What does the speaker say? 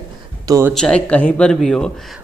तो चाहे कहीं पर भी हो।